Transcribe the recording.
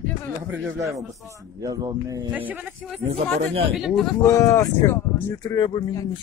Я пред'являю вам посвідчення. Я ж вам не Те, що ви навчилися не забороняю. знімати мобільним Будь телефоном, це чудово. ласка, не треба мені.